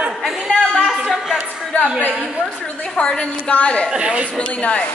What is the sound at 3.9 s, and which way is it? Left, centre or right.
Speech, centre.